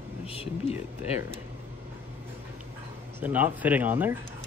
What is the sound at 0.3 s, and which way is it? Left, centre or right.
Speech, centre.